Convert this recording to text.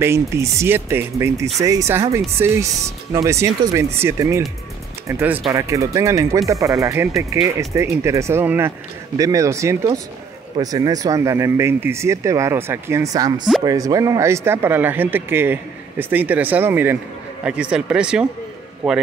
27, 26, ajá, 26, 927 mil. Entonces, para que lo tengan en cuenta, para la gente que esté interesado en una DM200, pues en eso andan, en 27 varos aquí en Sam's. Pues bueno, ahí está, para la gente que esté interesado, miren, aquí está el precio,